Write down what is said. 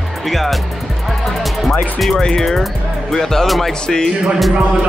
We got Mike C right here. We got the other Mike C.